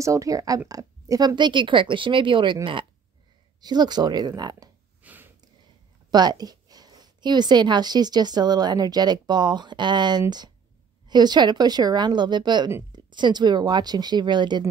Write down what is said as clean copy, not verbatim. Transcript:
Old here. If I'm thinking correctly, she may be older than that. She looks older than that. But he was saying how she's just a little energetic ball, and he was trying to push her around a little bit, but since we were watching, she really didn't.